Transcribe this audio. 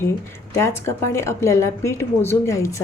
त्याच कपाने आपल्याला पीठ मोजून घ्यायचं.